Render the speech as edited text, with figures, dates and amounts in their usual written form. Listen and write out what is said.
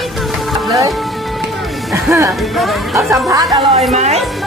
เลย เอาสัมภาษณ์อร่อยไหม